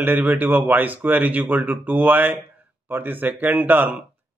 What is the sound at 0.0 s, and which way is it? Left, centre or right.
Speech, right.